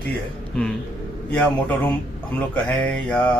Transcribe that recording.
है या motor home हम लोग कहें या।